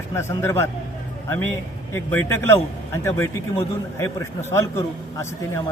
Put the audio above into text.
प्रश्नासंदर्भात आम्ही एक बैठक लावू आणि त्या बैठकीमधून हे प्रश्न सॉल्व्ह करू, असं त्यांनी आम्हाला.